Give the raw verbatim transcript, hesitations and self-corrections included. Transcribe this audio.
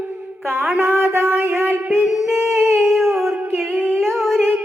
കാണാതായാൽ പിന്നെ ഓർക്കില്ലൊരിക്കലും.